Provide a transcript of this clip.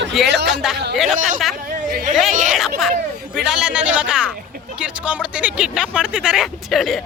ಹೇಳು ಕಂದ, ಹೇಳು ಕಂದ, ಏ ಹೇಳಪ್ಪ, ಬಿಡಲ್ಲ ನಾನು ಇವಾಗ ಕಿರ್ಚ್ಕೊಂಡ್ಬಿಡ್ತೀನಿ, ಕಿಡ್ನಾಪ್ ಮಾಡ್ತಿದ್ದಾರೆ ಅಂತೇಳಿ.